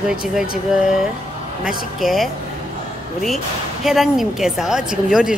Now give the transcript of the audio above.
지글지글지글 맛있게 우리 해랑님께서 지금 요리를.